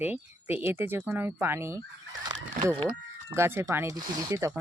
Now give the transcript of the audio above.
তো এতে যখন আমি পানি দেবো, গাছে পানি দিতে দিতে তখন।